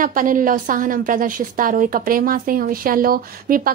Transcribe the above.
పనుల్లో సహనం ప్రదర్శిస్తారు. ఇక ప్రేమాస్నేహం విషయాల్లో మీ